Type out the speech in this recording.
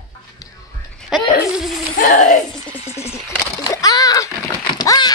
Ah!